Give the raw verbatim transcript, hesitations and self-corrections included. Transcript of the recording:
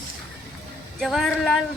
Jawaharlal.